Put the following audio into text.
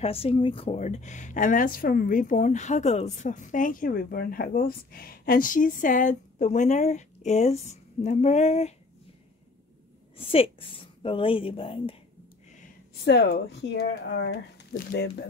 Pressing record, and that's from Reborn Huggles. So thank you, Reborn Huggles. And she said the winner is number 6, the ladybug. So here are the bib.